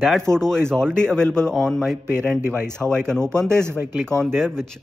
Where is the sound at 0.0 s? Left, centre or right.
Centre.